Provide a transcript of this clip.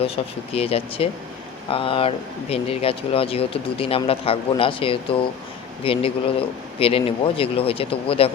সব শুকিয়ে যাচ্ছে। আর ভেন্ডির গাছগুলো যেহেতু দুদিন আমরা থাকবো না, সেহেতু ভেন্ডিগুলো পেরে নেবো যেগুলো হয়েছে। তবুও দেখো।